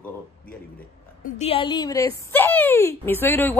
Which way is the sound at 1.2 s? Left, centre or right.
Centre.